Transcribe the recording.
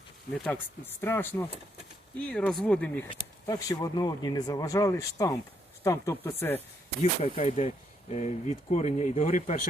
Не так страшно. І розводимо їх так, щоб одно одній не заважали. Штамб. Штамб, тобто це гілка, яка йде від кореня і догори перша.